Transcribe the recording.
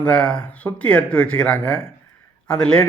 அந்த சுற்றி எடுத்து வச்சுக்கிறாங்க. அந்த லேடி.